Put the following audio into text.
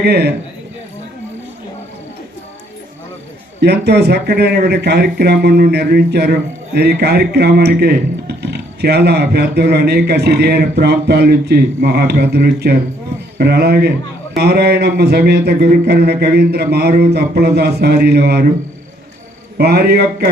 అలాగే ఎంతో చక్కటైనటువంటి కార్యక్రమాన్ని నిర్వహించారు. ఈ కార్యక్రమానికి చాలా పెద్దలు అనేక సుదీర ప్రాంతాల నుంచి మహా పెద్దలు వచ్చారు. మరి అలాగే నారాయణమ్మ సమేత గురుకరుణ కవీంద్ర మారు తప్పలదాసారీల వారు వారి యొక్క